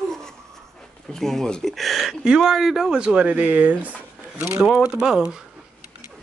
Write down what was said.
Which one was it? You already know which one it is. The one with the bow.